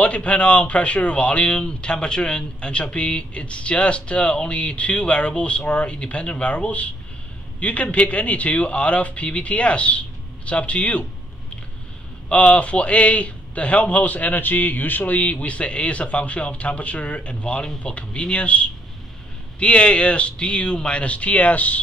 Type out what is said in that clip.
All depend on pressure, volume, temperature, and entropy. It's just only two variables or independent variables. You can pick any two out of PVTS. It's up to you. For A, the Helmholtz energy, usually we say A is a function of temperature and volume for convenience. dA is du minus Ts.